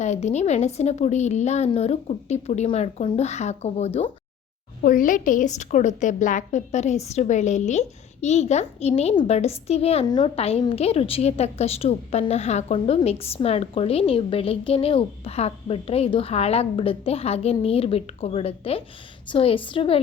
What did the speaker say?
ಇದ್ದೀನಿ. ಮೆಣಸಿನ ಪುಡಿ ಇಲ್ಲ ಅನ್ನೋರು ಕುಟ್ಟಿ ಪುಡಿ ಮಾಡಿಕೊಂಡು ಹಾಕೋಬೋದು. ಒಳ್ಳೆ ಟೇಸ್ಟ್ ಕೊಡುತ್ತೆ ಬ್ಲ್ಯಾಕ್ ಪೆಪ್ಪರ್ ಹೆಸರು ಬೇಳೆಯಲ್ಲಿ. ಈಗ ಇನ್ನೇನು ಬಡಿಸ್ತೀವಿ ಅನ್ನೋ ಟೈಮ್ಗೆ ರುಚಿಗೆ ತಕ್ಕಷ್ಟು ಉಪ್ಪನ್ನು ಹಾಕ್ಕೊಂಡು ಮಿಕ್ಸ್ ಮಾಡ್ಕೊಳ್ಳಿ. ನೀವು ಬೆಳಗ್ಗೆನೇ ಉಪ್ಪು ಹಾಕಿಬಿಟ್ರೆ ಇದು ಹಾಳಾಗಿಬಿಡುತ್ತೆ, ಹಾಗೆ ನೀರು ಬಿಟ್ಕೊಬಿಡುತ್ತೆ. ಸೊ ಹೆಸರು ಬೇಳೆ.